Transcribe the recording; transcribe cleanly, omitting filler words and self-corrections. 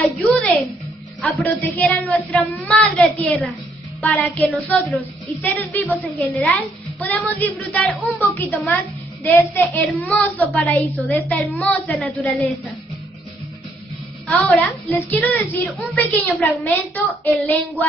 Ayuden a proteger a nuestra madre tierra para que nosotros y seres vivos en general podamos disfrutar un poquito más de este hermoso paraíso, de esta hermosa naturaleza. Ahora les quiero decir un pequeño fragmento en lengua